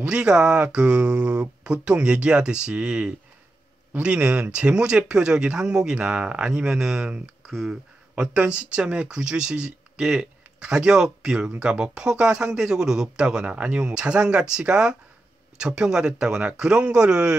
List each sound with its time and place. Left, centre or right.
0.0 s speech: centre
8.1 s speech: right